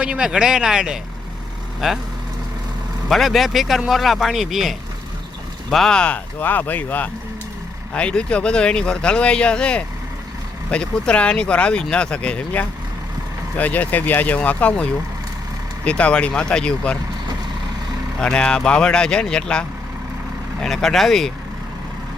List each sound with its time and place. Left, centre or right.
0.0 s speech: centre
3.1 s speech: centre
6.4 s speech: left
18.2 s speech: centre